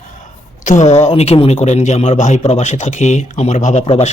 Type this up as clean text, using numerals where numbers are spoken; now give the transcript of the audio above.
তো অনেকে মনে করেন যে আমার ভাই প্রবাসে থাকে, আমার বাবা প্রবাসে।